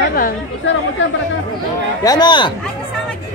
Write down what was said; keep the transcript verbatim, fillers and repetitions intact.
Diana.